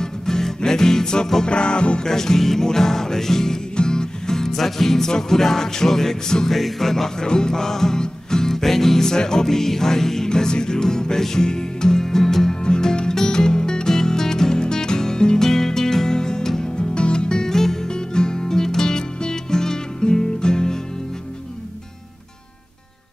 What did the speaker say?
Neví, co po právu každýmu náleží. Zatímco chudák člověk suchej chleba chroupá, peníze obíhají mezi drůbeží.